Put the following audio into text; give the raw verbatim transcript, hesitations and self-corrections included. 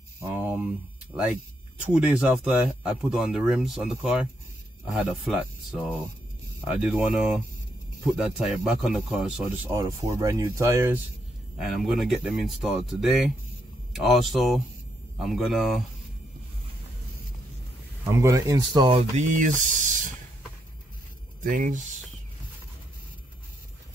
Um, like two days after I put on the rims on the car, I had a flat, so I did wanna put that tire back on the car, so I just ordered four brand new tires, and I'm gonna get them installed today. Also, I'm gonna I'm gonna install these things.